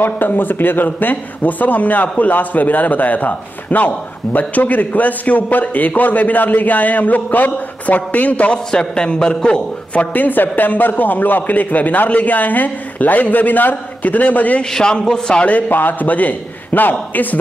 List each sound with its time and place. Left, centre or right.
0.0 s a man's voice: left; by 10.0 s centre
10.1 s a man's voice: left
14.6 s a man's voice: centre
15.5 s a man's voice: left